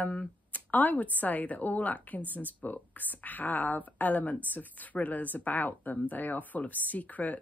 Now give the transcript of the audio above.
I would say that all Atkinson's books have elements of thrillers about them. They are full of secrets.